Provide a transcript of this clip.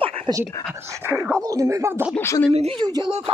Значит, голодными, задушенными видео делаю.